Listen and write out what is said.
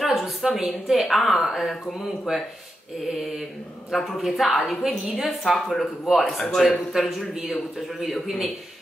Giustamente ha comunque la proprietà di quei video e fa quello che vuole, se vuole buttare giù il video, butta giù il video, quindi.